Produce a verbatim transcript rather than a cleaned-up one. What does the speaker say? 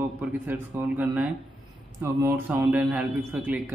ऊपर की side scroll करना है और more sound and help इस पर क्लिक।